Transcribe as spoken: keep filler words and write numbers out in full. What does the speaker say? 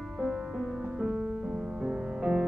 (no speech)